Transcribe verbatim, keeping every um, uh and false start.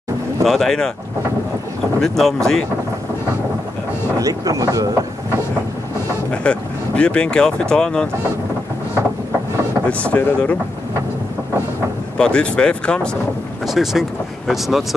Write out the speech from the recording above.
Da hat einer mitten auf dem See Elektromotor. Bierbänke aufgetan und jetzt fährt er da rum. But if wave comes, I think it's not so.